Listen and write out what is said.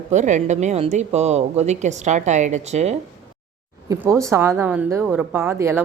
ரெண்டுமே வந்து இப்போது கொதிக்க ஸ்டார்ட் ஆகிடுச்சு. இப்போது சாதம் வந்து ஒரு பாதி அளவு.